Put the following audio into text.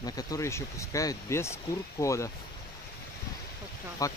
На который еще пускают без кур-кода. Пока. Пока.